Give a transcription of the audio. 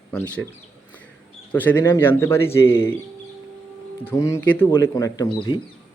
মানুষের। তো সেদিনে আমি জানতে পারি যে ধূমকেতু বলে কোনো একটা মুভি।